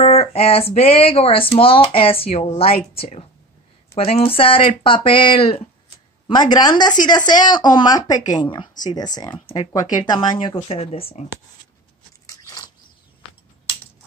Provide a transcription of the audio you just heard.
As big or as small as you like to. Pueden usar el papel más grande si desean o más pequeño si desean. Cualquier tamaño que ustedes deseen.